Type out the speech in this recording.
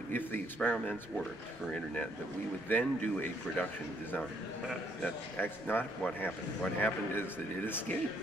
If the experiments worked for internet, that we would then do a production design. That's not what happened. What happened is that it escaped.